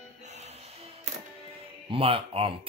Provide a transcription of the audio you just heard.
My arm.